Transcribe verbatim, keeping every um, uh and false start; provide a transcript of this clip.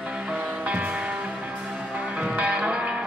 (no speech)